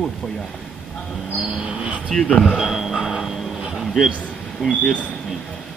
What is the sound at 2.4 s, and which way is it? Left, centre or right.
Dog, centre.